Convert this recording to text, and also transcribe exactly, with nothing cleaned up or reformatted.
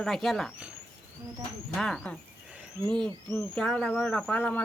केला. हां, मी त्या आरडा वरडा पाला मला.